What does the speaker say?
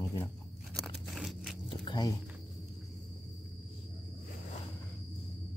นี่พี่น้อง จะไข่